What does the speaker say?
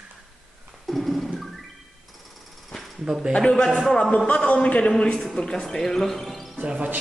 Vabbè. Abbiamo piazzato la bomba atomica e demolito tutto il castello. Ce la facciamo.